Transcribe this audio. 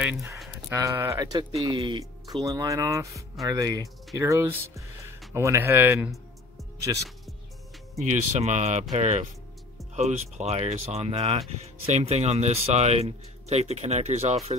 I took the coolant line off, or the heater hose. I went ahead and just used some pair of hose pliers on that. Same thing on this side. Take the connectors off for